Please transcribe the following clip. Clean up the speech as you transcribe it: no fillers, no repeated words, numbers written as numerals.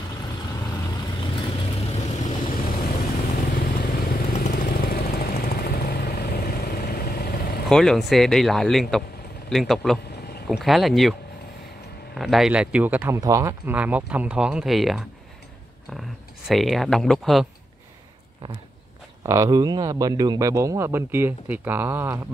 Khối lượng xe đi lại liên tục, liên tục luôn, cũng khá là nhiều. Đây là chưa có thông thoáng, mai mốt thông thoáng thì sẽ đông đúc hơn. Ở hướng bên đường B4 ở bên kia thì có.